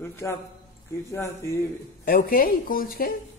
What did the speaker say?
Cristiative. É o quê? Como de quê?